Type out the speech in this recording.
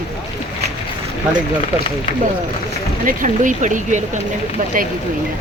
ખાલી ગળતર થયું છે. બસ. અને ઠંડુ પડી ગયું, એ લોકો અમને બતાવી દીધું અહીંયા.